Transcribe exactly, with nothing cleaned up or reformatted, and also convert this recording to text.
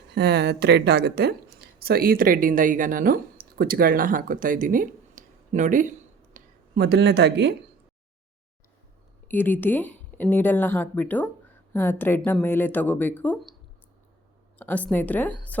Thread ಆಗುತ್ತೆ. So ಈ ಥ್ರೆಡ್ಡಿಂದ ಈಗ ನಾನು ಕುಚ್ಚುಗಳನ್ನ ಹಾಕೋತಾ ಇದ್ದೀನಿ. ನೋಡಿ, ಮೊದಲನೇದಾಗಿ ಈ ರೀತಿ ನೀಡಲ್ನ ಹಾಕಿಬಿಟ್ಟು ಥ್ರೆಡ್ನ ಮೇಲೆ ತಗೋಬೇಕು ಸ್ನೇಹಿತರೆ.